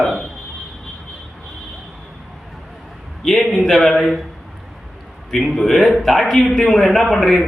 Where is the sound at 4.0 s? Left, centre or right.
Centre.